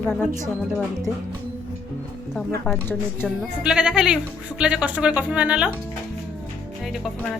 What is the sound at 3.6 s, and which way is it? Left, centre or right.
Speech, centre.